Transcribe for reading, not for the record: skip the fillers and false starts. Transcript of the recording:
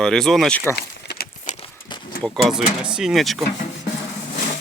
Аризоночка. Показую насіннячко.